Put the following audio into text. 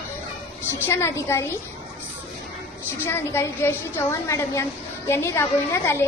शिक्षण अधिकारी जयश्री चव्हाण मॅडम यांनी राबविण्यात आले.